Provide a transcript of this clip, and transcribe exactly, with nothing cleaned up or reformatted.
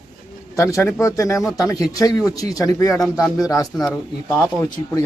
తను చనిపోతేనేమో తనకి హెచ్ఐవి వచ్చి చనిపోయాడని దాని మీద రాస్తున్నారు. ఈ పాప వచ్చి ఇప్పుడు.